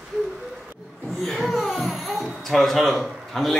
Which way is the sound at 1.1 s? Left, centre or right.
Centre.